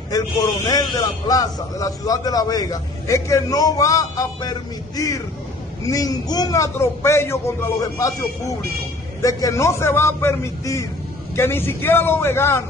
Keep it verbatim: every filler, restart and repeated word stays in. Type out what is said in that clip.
El coronel de la plaza de la ciudad de La Vega es que no va a permitir ningún atropello contra los espacios públicos, de que no se va a permitir que ni siquiera los veganos.